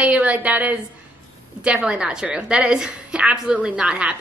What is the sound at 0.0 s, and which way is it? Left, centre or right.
A woman's voice, right.